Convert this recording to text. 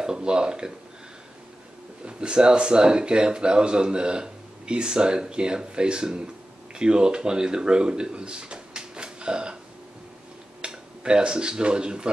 A block. And the south side of the camp, and I was on the east side of the camp facing QL20, the road that was past this village in front.